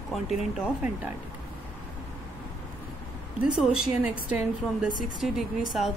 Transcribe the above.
Continent of Antarctica. This ocean extends from the 60 degree south